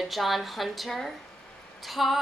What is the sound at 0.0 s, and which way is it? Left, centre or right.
A woman's voice, centre.